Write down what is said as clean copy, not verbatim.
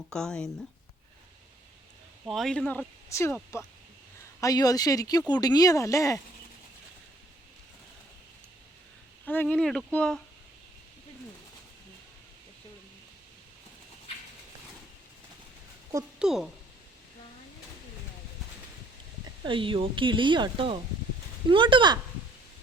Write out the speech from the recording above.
നോക്കാം എന്ന്. വായിൽ നിറച്ച് കപ്പ. അയ്യോ, അത് ശരിക്കും കുടുങ്ങിയതല്ലേ? അതെങ്ങനെ എടുക്കുക? കൊത്തുവോ? അയ്യോ, കിളിയാട്ടോ. ഇങ്ങോട്ട് വാ.